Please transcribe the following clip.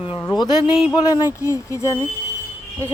রোদে নেই বলে নাকি কি জানি।